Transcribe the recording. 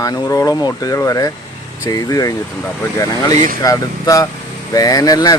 400ഓളം വോട്ടുകൾ വരെ ചെയ്തു കഴിഞ്ഞിട്ടുണ്ട്. അപ്പോൾ ജനങ്ങൾ ഈ കടുത്ത വേനലിനെ